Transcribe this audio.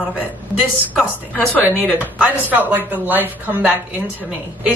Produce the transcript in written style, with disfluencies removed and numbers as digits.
Out of it. Disgusting. That's what I needed. I just felt like the life come back into me.